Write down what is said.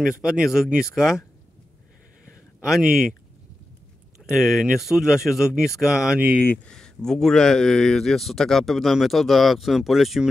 Nie spadnie z ogniska, ani nie sudla się z ogniska, ani w ogóle jest to taka pewna metoda, którą polecił mi.